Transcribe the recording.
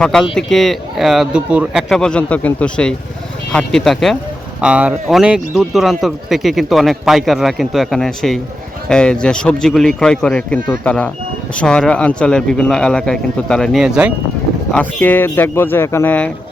সকাল থেকে দুপুর 1টা পর্যন্ত কিন্তু সেই হাটটি থাকে। আর অনেক দূর দূরান্ত থেকে কিন্তু অনেক পাইকাররা কিন্তু এখানে সেই যে সবজিগুলি ক্রয় করে কিন্তু তারা শহর অঞ্চলের বিভিন্ন এলাকায় কিন্তু তারা নিয়ে যায়। আজকে দেখব যে এখানে।